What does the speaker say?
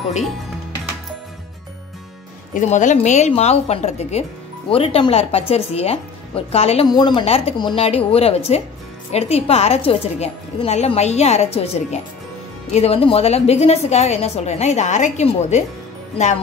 பொடி. இது முதல்ல மேல் மாவு பண்ணுறதுக்கு ஒரு டம்ளர் பச்சரிசியை ஒரு காலையில் 3 மணி நேரத்துக்கு முன்னாடி ஊற வச்சு எடுத்து இப்போ அரைச்சி வச்சுருக்கேன். இது நல்லா மையாக அரைச்சி வச்சுருக்கேன். இது வந்து முதல்ல பிகினஸுக்காக என்ன சொல்கிறேன்னா, இதை அரைக்கும் போது நான்